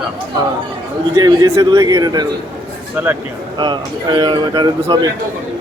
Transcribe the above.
വിജയ് സേതുപതിയൊക്കെ എങ്ങനെയുണ്ടായിരുന്നു? നല്ല ആക്ടിങ്. മറ്റേ അരവിന്ദ് സ്വാമി.